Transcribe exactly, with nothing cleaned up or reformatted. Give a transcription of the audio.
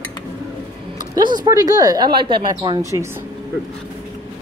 This is pretty good. I like that macaroni and cheese. Good.